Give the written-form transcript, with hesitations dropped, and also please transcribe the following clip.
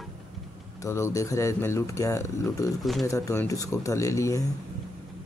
तो लोग देखा जाए इसमें लूट क्या, लूट कुछ नहीं था, 20 स्कोप था, ले लिए हैं।